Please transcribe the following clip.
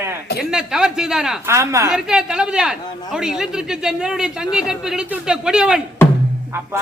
என்ன தவறு செய்தானா? ஆமா. இங்க இருக்கிற தளபதியார் அவருடைய இல்லத்திற்கு சென்று அவருடைய தங்கை கற்பு கெடுத்து விட்ட கொடியவன். அப்பா.